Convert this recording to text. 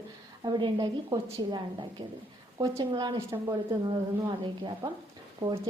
അവിടെ ഉണ്ടാക്കി, കൊച്ചിയിലാണ് ഉണ്ടാക്കിയത്. കൊച്ചുങ്ങളാണ് ഇഷ്ടം പോലെ തിന്നതെന്നും ആലോചിക്കുക. അപ്പം.